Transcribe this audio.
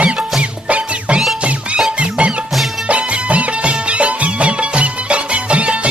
(no speech)